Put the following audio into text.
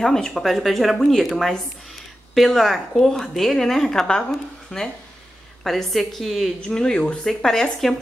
Realmente, o papel de parede era bonito, mas pela cor dele, né, acabava, né, parecia que diminuiu. Sei que parece que